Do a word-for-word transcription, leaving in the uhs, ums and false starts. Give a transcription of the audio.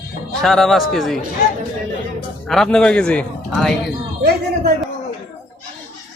সাড়ে পাঁচ কেজি। আর আপনি কয় কেজি? আড়াই কেজি।